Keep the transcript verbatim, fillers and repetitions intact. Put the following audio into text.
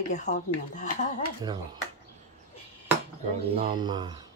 Cái hôm nhỏ ta. Rồi rồi nó mà.